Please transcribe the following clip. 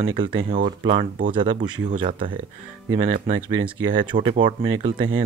निकलते हैं और प्लांट बहुत ज़्यादा बुशी हो जाता है। ये मैंने अपना एक्सपीरियंस किया है। छोटे पॉट में निकलते हैं।